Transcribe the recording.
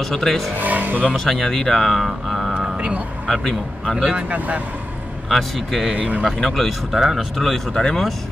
O tres, pues vamos a añadir al primo, Andoitz. Le va a encantar. Así que me imagino que lo disfrutará, nosotros lo disfrutaremos.